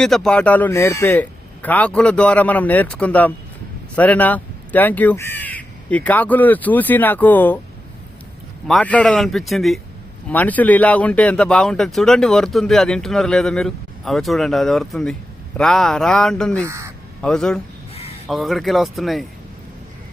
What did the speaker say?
జీవిత పాఠాలు నేర్పే కాకుల ద్వారా మనం నేర్చుకుందాం, సరేనా? Thank you. ఈ కాకులు చూసి నాకు మాట్లాడాలనిపించింది. మనుషులు ఇలాగుంటే ఎంత బాగుంటుంది. చూడండి, వరుతుంది. అది వింటున్నారు లేదో మీరు? అవి చూడండి, అది వరుతుంది, రా రా అంటుంది. అవి చూడు, ఒక్కొక్కడికి ఇలా వస్తున్నాయి.